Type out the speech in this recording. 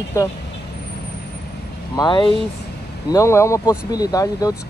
Mas não é uma possibilidade de eu